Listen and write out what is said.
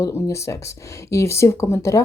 Унісекс. І всі в коментарях.